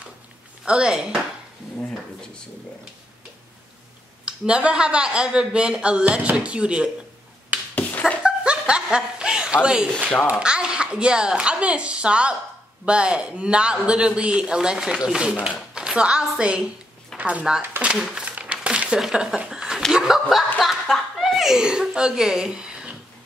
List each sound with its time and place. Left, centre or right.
0.7 s speech: centre
4.2 s speech: centre
8.2 s snicker: centre
10.4 s a woman's voice: centre
17.8 s speech: centre
18.2 s a sound: centre
19.9 s speech: centre